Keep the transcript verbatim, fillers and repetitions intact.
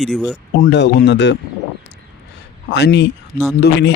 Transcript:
തിരിവ് ഉണ്ടാകുന്നത്. അനി നന്ദുവിനെ.